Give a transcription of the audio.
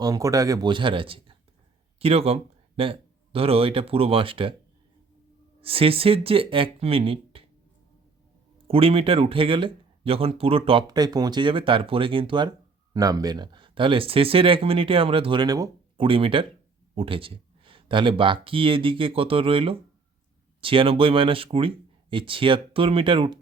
অঙ্কটা আগে বোঝার আছে। কীরকম না, ধরো এটা পুরো বাঁশটা, শেষের যে 1 মিনিট 20 মিটার উঠে গেলে যখন পুরো টপটায় পৌঁছে যাবে তারপরে কিন্তু আর নামবে না। তাহলে শেষের 1 মিনিটে আমরা ধরে নেব 20 মিটার উঠেছে। তাহলে বাকি এদিকে কত রইল? 96 মাইনাস 20, এই 76 মিটার উঠতে।